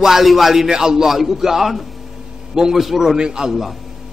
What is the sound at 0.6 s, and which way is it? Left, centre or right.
A man's voice, centre.